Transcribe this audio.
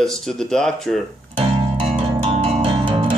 To the doctor.